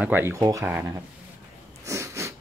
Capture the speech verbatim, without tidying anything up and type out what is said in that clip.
อยกว่า Eco Car นะครับ